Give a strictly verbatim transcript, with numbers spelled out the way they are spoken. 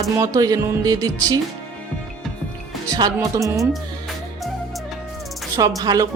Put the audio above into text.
মতো এই যে নুন দিয়ে দিচ্ছি, স্বাদ মতো নুন। সব ভালো।